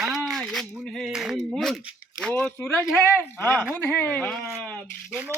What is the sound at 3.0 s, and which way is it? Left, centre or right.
Speech, left.